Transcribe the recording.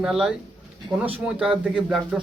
মেলায় কোনো সময় তাদের দেখে ব্লাড।